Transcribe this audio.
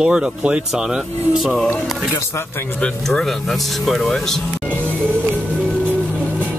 Florida plates on it, so I guess that thing's been driven. That's quite a ways.